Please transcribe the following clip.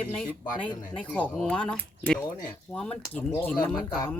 ในคอกงัวเนาะ โตเนี่ย งัวมันกิ๋น กิ๋นแล้วมันก็เอาม